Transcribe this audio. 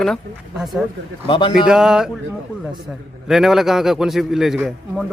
ना? हाँ सर। पिता? मुकुल दास सर। रहने वाला कहाँ का, कौन सी विलेज का है?